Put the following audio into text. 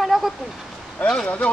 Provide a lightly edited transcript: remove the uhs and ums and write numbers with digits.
Rücken. Ja, ja.